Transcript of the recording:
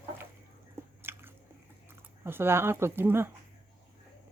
เอาสลาเอากดจิ้มฮะ